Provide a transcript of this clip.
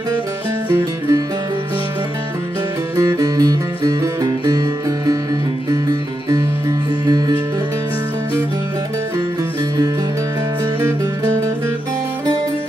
(no speech)